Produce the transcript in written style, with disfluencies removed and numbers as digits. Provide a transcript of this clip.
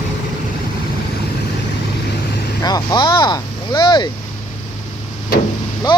เอาพอลงเลย ล